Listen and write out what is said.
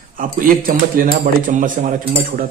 आपको एक चम्मच लेना है, बड़े चम्मच से, हमारा चम्मच छोटा।